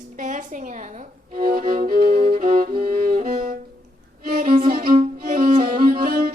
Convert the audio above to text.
Verse ഇങ്ങനെയാണ്. ഗരി സ ഗരി സ രി ഗ.